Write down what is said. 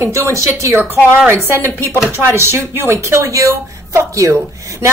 Doing shit to your car and sending people to try to shoot you and kill you. Fuck you. Now.